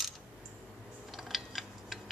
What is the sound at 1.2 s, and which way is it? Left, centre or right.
Tick-tock, centre.